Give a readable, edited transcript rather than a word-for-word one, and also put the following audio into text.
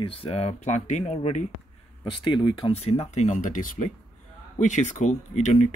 Is plugged in already, but still we can't see nothing on the display, which is cool. You don't need